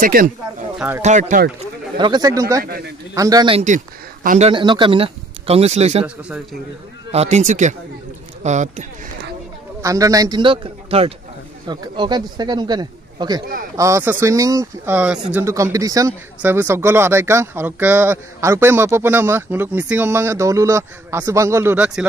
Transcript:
Second. Third. Third, third. Odokké sék dungkai? Under 19. Under, nokké aminé? Congratulations. Thank you. Tinsukia. Under 19 dok third. Okay, okay, second dungkai né? Okay. So swimming juntu competition, sé bí sogolo adaikang, odokké arupé mépopénamé, ngoluk Mising ommang dolulo asu banggol dudak silo.